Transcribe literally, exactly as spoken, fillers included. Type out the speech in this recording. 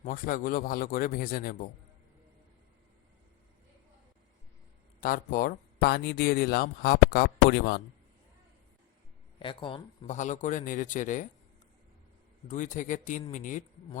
মশলাগুলো ভালো করে ভেজে নেব। তারপর পানি দিয়ে দিলাম হাফ কাপ পরিমাণ। এখন ভালো করে নেড়েচেড়ে দুই থেকে তিন মিনিট।